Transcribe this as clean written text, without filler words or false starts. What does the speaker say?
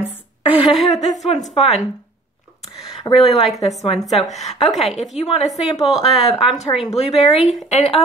This one's fun. I really like this one. So, okay, if you want a sample of I'm Turning Blueberry, and